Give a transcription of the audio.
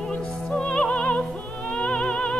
Ça va.